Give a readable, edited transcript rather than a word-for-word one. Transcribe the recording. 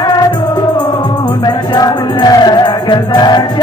حنون بشاور لك.